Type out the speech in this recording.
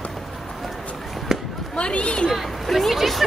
Мария, примите.